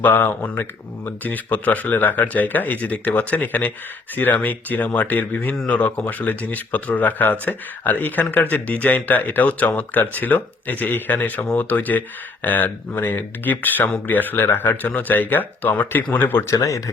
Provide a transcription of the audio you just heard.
বা অন্য জিনিসপত্র আসলে রাখার জায়গা। এই যে দেখতে পাচ্ছেন এখানে সিরামিক, চীনামাটির বিভিন্ন রকম আসলে জিনিসপত্র রাখা আছে। আর এখানকার যে ডিজাইনটা এটাও চমৎকার ছিল। এই যে এইখানে সম্ভবত ওই যে মানে গিফট সামগ্রী আসলে রাখার জন্য জায়গা, তো আমার ঠিক মনে পড়ছে না এটা।